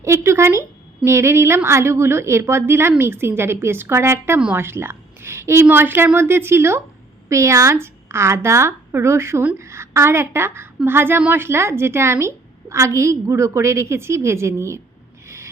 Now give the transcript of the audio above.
একটুখানি নেড়ে নিলাম আলুগুলো। এরপর দিলাম মিক্সিং জারে পেস্ট করা একটা মশলা। এই মশলার মধ্যে ছিল পেঁয়াজ, আদা, রসুন আর একটা ভাজা মশলা, যেটা আমি আগেই গুঁড়ো করে রেখেছি ভেজে নিয়ে।